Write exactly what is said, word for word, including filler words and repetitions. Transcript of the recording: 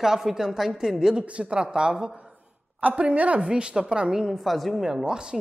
Fui tentar entender do que se tratava. À primeira vista, para mim, não fazia o menor sentido.